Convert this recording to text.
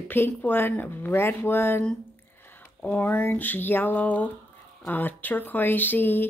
Pink one, red one, orange, yellow, turquoisey.